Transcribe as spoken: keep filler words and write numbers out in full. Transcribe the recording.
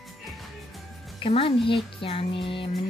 كمان هيك يعني من.